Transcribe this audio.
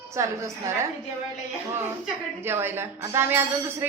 चालूच असणार आहे. जेवायला या. हो, जेवायला. आता आम्ही अजून दुसरे.